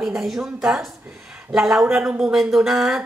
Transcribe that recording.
Vida juntes. La Laura en un moment donat.